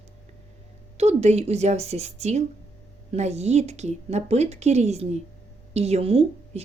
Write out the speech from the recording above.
Тут де й узявся стіл, наїдки, напитки різні, і йому, й